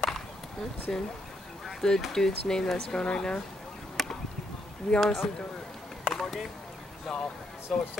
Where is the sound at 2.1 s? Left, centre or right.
Centre.